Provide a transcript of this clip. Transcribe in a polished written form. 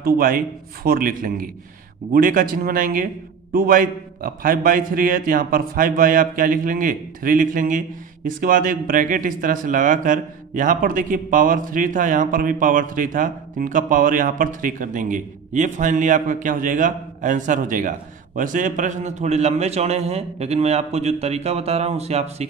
2/4 लिख लेंगे। गुणे का चिन्ह बनाएंगे, 2 बाई 5/3 है तो यहाँ पर 5 बाई आप क्या लिख लेंगे, 3 लिख लेंगे। इसके बाद एक ब्रैकेट इस तरह से लगाकर यहाँ पर देखिए पावर 3 था, यहाँ पर भी पावर 3 था, तो इनका पावर यहाँ पर 3 कर देंगे। ये फाइनली आपका क्या हो जाएगा, आंसर हो जाएगा। वैसे ये प्रश्न थोड़े लंबे चौड़े हैं, लेकिन मैं आपको जो तरीका बता रहा हूँ उसे आप सीख।